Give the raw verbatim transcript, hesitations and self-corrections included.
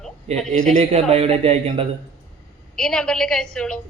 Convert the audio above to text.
ഏ- ഏതിലേക്കാണ് ബയോഡേറ്റ അയക്കേണ്ടത്? ഈ നമ്പറിലേക്ക് അയച്ചോളൂ.